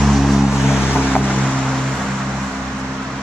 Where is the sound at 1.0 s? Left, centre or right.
Left.